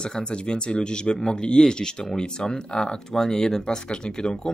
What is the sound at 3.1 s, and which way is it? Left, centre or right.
Speech, centre.